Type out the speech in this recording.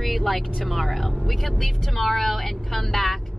Like tomorrow. We could leave tomorrow and come back.